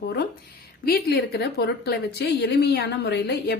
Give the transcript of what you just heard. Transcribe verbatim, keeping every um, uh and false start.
போகிறோம். வீட்டில் இருக்கிற பொருட்களை வச்சு எளிமையான முறையில்.